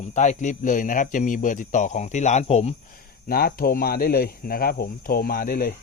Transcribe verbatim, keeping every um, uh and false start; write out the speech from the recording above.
ใต้คลิปเลยนะครับ จะมีเบอร์ติดต่อของที่ร้านผม นะโทรมาได้เลยนะครับผมโทรมาได้เลย